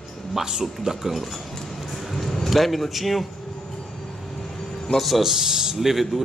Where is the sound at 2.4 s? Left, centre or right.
Centre.